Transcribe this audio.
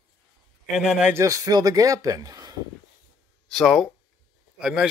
And then I just fill the gap in. So I measured.